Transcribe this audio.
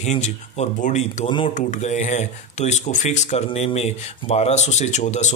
Hinge और body दोनों टूट गए हैं, तो इसको फिक्स करने में 1200 से 1400।